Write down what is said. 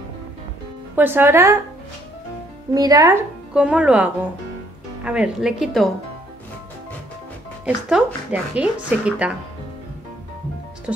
Pues ahora mirar cómo lo hago. A ver, le quito esto de aquí, se quita. Esto.